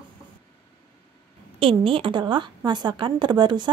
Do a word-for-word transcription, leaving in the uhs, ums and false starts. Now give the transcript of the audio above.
Ini adalah masakan terbaru saya.